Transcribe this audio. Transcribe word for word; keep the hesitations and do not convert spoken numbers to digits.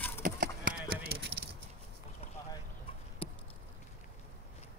Ei levi. Mustafa heitto.